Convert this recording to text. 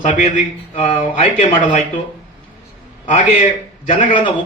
ಸಭೆಯಲ್ಲಿ ಆಯ್ಕೆ ಮಾಡಲಾಯಿತು. ಹಾಗೆ ಜನಗಳನ್ನು.